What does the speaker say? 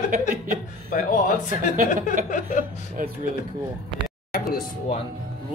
By odds. That's really cool. Fabulous one.